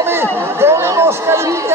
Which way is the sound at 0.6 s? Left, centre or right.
Right.